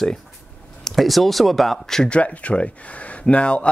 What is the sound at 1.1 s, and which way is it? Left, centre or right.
Speech, centre.